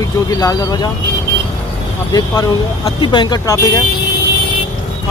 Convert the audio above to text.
जो कि लाल दरवाज़ा आप देख पा रहे होंगे, अति भयंकर ट्रैफिक है।